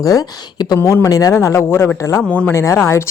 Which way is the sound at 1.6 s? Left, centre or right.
Left.